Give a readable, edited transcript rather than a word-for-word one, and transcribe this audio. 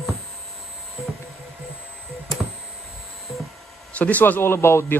So this was all about the